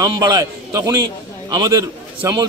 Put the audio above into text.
দাম বাড়ায়, তখনই আমাদের শ্যামল।